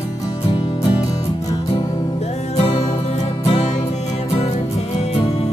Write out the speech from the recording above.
The love that I never had.